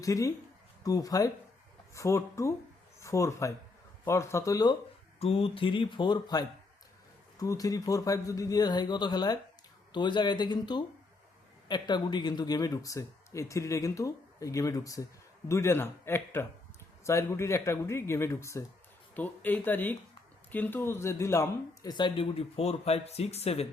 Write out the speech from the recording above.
3 25 42 45, অর্থাৎ হলো 2345, 2345 যদি দিয়ে থাকি গত খেলায়, তো ওই জায়গাতে কিন্তু একটা গুটি কিন্তু গেমে ঢুকছে, এই থ্রিটা কিন্তু এই গেমে ঢুকছে, দুইটা না একটা, চার গুটির একটা গুটি গেমে ঢুকছে। তো এই তারিখ কিন্তু যে দিলাম এই চারটে গুটি 4 5 6 7।